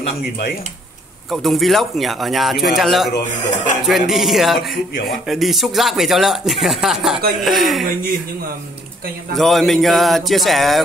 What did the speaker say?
5.000 mấy. Cậu Tùng Vlog nhỉ, ở nhà chuyên chăn lợn, chuyên đi xúc rác về cho lợn. Kênh 10.000 nhưng mà kênh em rồi mình chia sẻ.